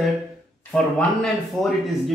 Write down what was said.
For 1 and 4 it is